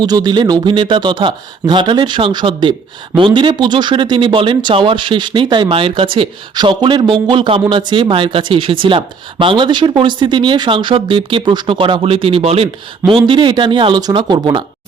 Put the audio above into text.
পুজো দিলেন অভিনেতা তথা ঘাটালের সাংসদ দেব। মন্দিরে পুজো সেরে তিনি বলেন, চাওয়ার শেষ নেই, তাই মায়ের কাছে সকলের মঙ্গল কামনা চেয়ে মায়ের কাছে এসেছিলাম। বাংলাদেশের পরিস্থিতি নিয়ে সাংসদ দেবকে প্রশ্ন করা হলে তিনি বলেন, মন্দিরে এটা নিয়ে আলোচনা করব না।